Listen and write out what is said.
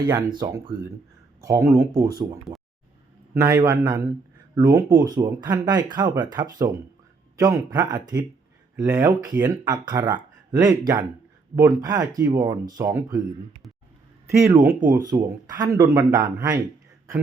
ยันต์สองผืนของหลวงปู่สวง ในวันนั้นหลวงปู่สวงท่านได้เข้าประทับทรง จ้องพระอาทิตย์ แล้วเขียนอักขระเลขยันต์บนผ้าจีวรสองผืน ที่หลวงปู่สวงท่านดลบันดาลให้